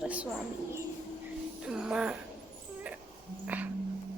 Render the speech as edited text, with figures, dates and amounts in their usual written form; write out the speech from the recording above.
ಸ್ವಾಮಿ ನಮ್ಮ.